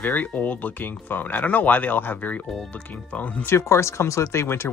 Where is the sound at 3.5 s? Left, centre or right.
Left.